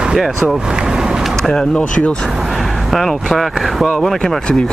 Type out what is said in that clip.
Yeah, so North Shields, Arnold Clark. Well, when I came back to the